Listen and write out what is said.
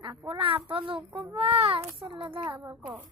পোলা তো দুঃখ পায়, ছেলে আবার।